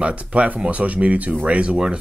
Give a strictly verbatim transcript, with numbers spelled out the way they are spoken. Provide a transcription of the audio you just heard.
My platform on social media to raise awareness.